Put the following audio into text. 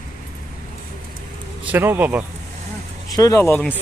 Şenol Baba. Şöyle alalım.